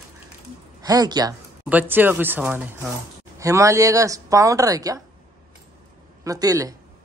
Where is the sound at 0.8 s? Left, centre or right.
Centre.